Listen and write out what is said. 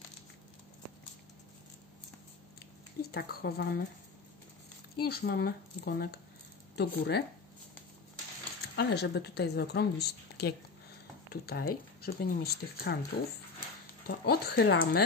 I tak chowamy. I już mamy ogonek do góry. Ale żeby tutaj zaokrąglić, tak jak tutaj, żeby nie mieć tych kantów, to odchylamy.